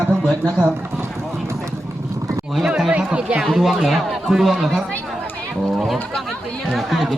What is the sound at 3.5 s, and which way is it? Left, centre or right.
Speech, centre.